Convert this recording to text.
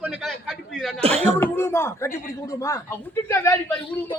பொண்ணு கட்டி பிடிக்கிறானா? எப்படி விடுமா? கட்டி பிடிக்க விடுமா? விட்டுட்டா வேலை பாரு, உருவமா.